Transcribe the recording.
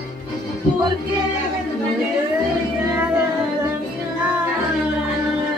Porque no.